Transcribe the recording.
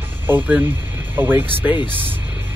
Open, awake space.